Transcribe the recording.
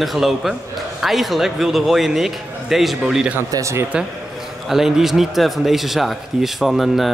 Gelopen. Eigenlijk wilden Roy en ik deze bolide gaan testritten. Alleen die is niet van deze zaak. Die is van een